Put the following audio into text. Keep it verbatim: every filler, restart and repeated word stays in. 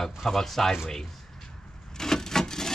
How about sideways?